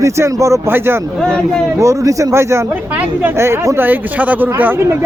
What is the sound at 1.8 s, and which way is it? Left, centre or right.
Speech, right.